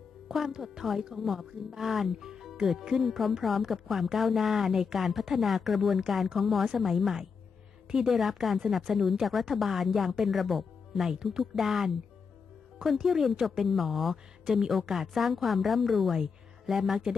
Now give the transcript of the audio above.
ความถดถอยของหมอพื้นบ้านเกิดขึ้นพร้อมๆกับความก้าวหน้าในการพัฒนากระบวนการของหมอสมัยใหม่ ที่ได้รับการสนับสนุนจากรัฐบาลอย่างเป็นระบบในทุกๆด้าน คนที่เรียนจบเป็นหมอจะมีโอกาสสร้างความร่ำรวย และมักจะ